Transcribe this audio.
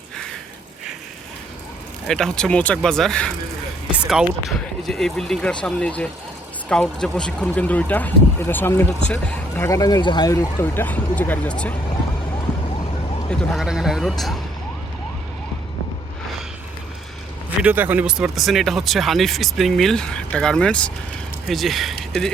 এটা হচ্ছে মৌচাক বাজার স্কাউট। এই যে এই বিল্ডিংটার সামনে যে স্কাউট যে প্রশিক্ষণ কেন্দ্র ওইটা, এটা সামনে হচ্ছে ঢাকা টাঙ্গাইল যে হাই রোডটা ওইটা, ওই যে গাড়ি যাচ্ছে, এই তো ঢাকা টাঙ্গাইল হাই রোড। ভিডিওতে এখনই বুঝতে পারতেছেন এটা হচ্ছে হানিফ স্প্রিং মিল, একটা গার্মেন্টস। এই যে।